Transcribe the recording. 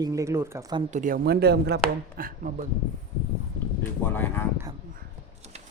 วิ่งเลขรูดกับฟันตัวเดียวเหมือนเดิมครับผมอ่ะมาเบิ่ง เลขบ่หลายหาง ครับ